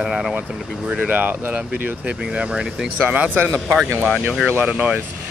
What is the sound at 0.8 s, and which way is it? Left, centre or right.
Speech, right.